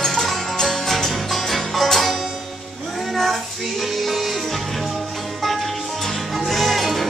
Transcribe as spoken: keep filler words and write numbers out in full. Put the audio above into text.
When I feel.